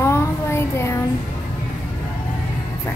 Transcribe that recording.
All the way down for